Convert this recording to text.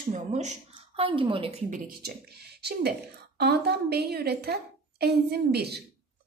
Oluşmuyormuş. Hangi molekül birikecek? Şimdi A'dan B'yi üreten enzim 1.